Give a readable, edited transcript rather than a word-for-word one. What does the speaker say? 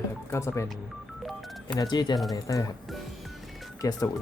ครับก็จะเป็น Energy Generator ครับ เกรด0